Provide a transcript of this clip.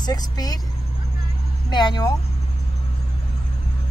6-speed manual.